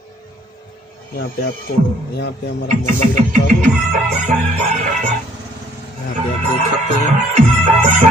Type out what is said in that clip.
यहाँ पे हमारा मोबाइल रखता हूँ, यहाँ पे आप देख सकते हैं।